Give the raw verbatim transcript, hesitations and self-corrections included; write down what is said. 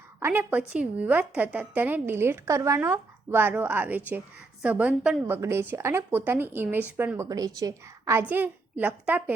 અને પછી વિવાદ થતાં તેને ડિલીટ કરવાનો વારો આવે છે. સંબંધ પણ બગડે છે અને પોતાની ઇમેજ પણ બગડે છે. આજે લખતા.